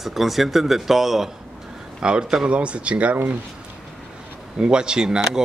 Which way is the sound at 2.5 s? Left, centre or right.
Right.